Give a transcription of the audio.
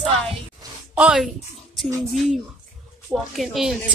I to be walking into.